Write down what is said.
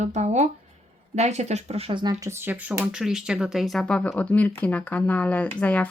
Podobało. Dajcie też proszę znać, czy się przyłączyliście do tej zabawy od Mirki na kanale. Zajawki.